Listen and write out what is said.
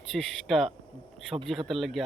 25টা সবজি খেতের লাগিয়া।